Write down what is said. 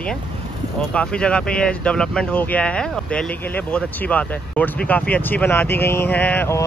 है और काफ़ी जगह पे ये डेवलपमेंट हो गया है। दिल्ली के लिए बहुत अच्छी बात है। रोड्स भी काफ़ी अच्छी बना दी गई हैं। और।